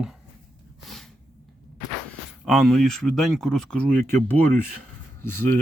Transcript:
А, ну і швиденько розкажу, як я борюсь з